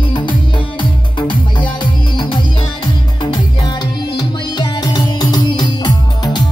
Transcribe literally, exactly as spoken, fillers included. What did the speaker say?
मैया री मैया री मैया री मैया री।